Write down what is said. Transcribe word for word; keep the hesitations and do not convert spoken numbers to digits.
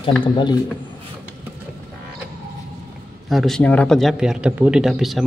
Kembali. Harusnya rapat ya, biar debu tidak bisa.